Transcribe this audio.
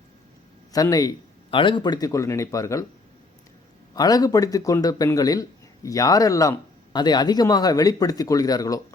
தன்னை அழகுபடுத்திக் கொள்ள நினைப்பார்கள். அழகுபடுத்திக் கொண்ட பெண்களில் யாரெல்லாம் அதை அதிகமாக வெளிப்படுத்திக் கொள்கிறார்களோ.